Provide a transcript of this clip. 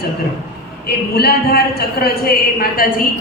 ચક્ર, એ મૂલાધાર ચક્ર છે એ માતાજી.